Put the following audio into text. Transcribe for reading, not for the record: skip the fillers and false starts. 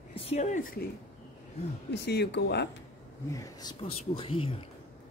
Seriously? Yeah. You see, you go up? Yeah, it's possible here.